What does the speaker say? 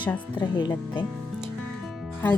ಶಾಸ್ತ್ರ ಹೇಳುತ್ತೆ. ಹಾಗೆ.